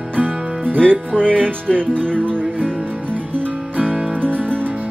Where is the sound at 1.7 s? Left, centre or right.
Centre.